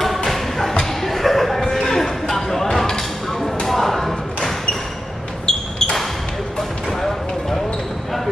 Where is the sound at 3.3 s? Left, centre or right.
Centre.